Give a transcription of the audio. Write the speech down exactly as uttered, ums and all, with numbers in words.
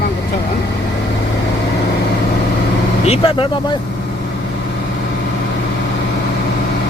만 구천 원. 이빨 밟아봐요.